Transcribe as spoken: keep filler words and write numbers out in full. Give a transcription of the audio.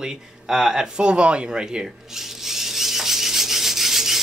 Uh, at full volume right here.